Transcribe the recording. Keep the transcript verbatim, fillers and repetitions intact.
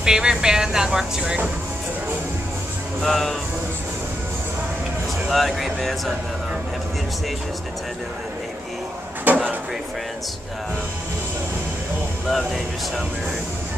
Favorite band on Warped Tour? Um, there's a lot of great bands on the um, amphitheater stages, Nintendo and A P. A lot of great friends. Um, love Dangerous Summer.